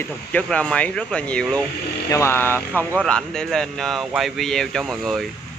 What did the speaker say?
Thực chất ra máy rất là nhiều luôn, nhưng mà không có rảnh để lên quay video cho mọi người.